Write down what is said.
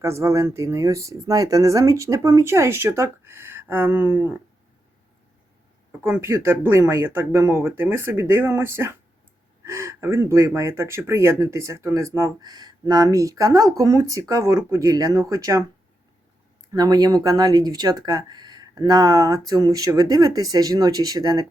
З Валентиною. Ось, знаєте, не помічаю, що так комп'ютер блимає, так би мовити. Ми собі дивимося, а він блимає. Так що приєднуйтеся, хто не знав, на мій канал, кому цікаво рукоділля. Ну, хоча на моєму каналі, дівчатка, на цьому, що ви дивитеся, жіночий щоденник.